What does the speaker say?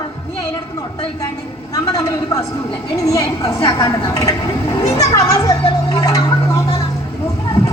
നീ അതിനടുത്ത് നൊട്ട നിൽക്കാണ്ട് നമ്മ തമ്മിൽ ഒരു പ്രശ്നമില്ല. ഇനി നീ അതിന് പ്രശ്നമാക്കാണ്ടെന്നാ. നിന്നെ തമാശ കളിക്കാൻ നമുക്ക് നോക്കാനാ.